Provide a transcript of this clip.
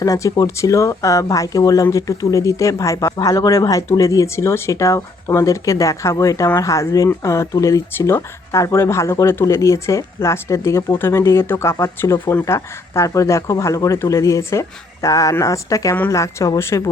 নাচানাচি করছিল। ভাইকে বললাম যে একটু তুলে দিতে, ভাই ভালো করে ভাই তুলে দিয়েছিল, সেটাও তোমাদেরকে দেখাবো। এটা আমার হাজবেন্ড তুলে দিচ্ছিল, তারপরে ভালো করে তুলে দিয়েছে লাস্টের দিকে। প্রথমের দিকে তো কাঁপাচ্ছিল ফোনটা, তারপরে দেখো ভালো করে তুলে দিয়েছে। তা নাচটা কেমন লাগছে অবশ্যই।